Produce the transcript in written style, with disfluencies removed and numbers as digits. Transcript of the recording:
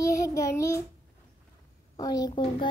ये है गर्ली और ये गोगा।